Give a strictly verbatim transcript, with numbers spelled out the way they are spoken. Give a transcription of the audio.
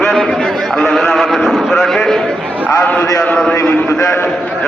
আল্লাহ যেন আমাকে সুস্থ রাখে, আর যদি আল্লাহ যদি মৃত্যু দেয়।